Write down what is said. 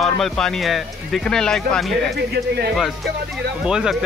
Normal पानी है, दिखने लायक पानी है, बस बोल सकते।